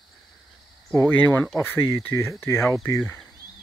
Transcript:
Or anyone offer you to help you.